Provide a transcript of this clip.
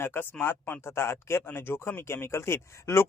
અકસ્માત પણ થતા અટકે અને જોખમી કેમિકલથી લોકો.